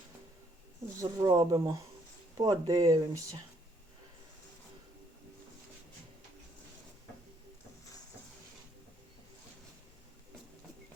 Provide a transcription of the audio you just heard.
Зробимо. Подивимося.